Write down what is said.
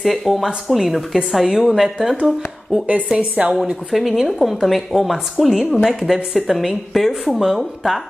O masculino, porque saiu, né, tanto o Essencial Único feminino como também o masculino, né, que deve ser também perfumão, tá?